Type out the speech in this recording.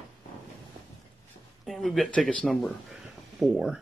And we've got tickets number 4.